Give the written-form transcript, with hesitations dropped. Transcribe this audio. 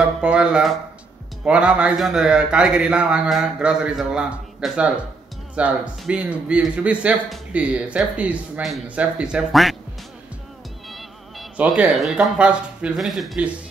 போகல. போனால் மேக்ஸிமம் இந்த காய்கறிலாம் வாங்குவேன், க்ரோசரிஸ் எல்லாம். That's all. It's all being we should be safety. Safety is main. Safety, safety. So okay, will come fast, will finish it, please.